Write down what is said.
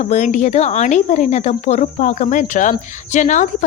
வேண்டியது அனைவரினதும் பொறுப்பாகும் என்று ஜனாதிபதி.